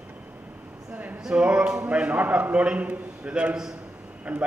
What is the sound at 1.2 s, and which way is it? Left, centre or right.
A man's voice, centre.